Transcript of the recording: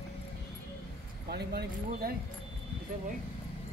પાણી પાણી પીવું જાય કિશોરભાઈ.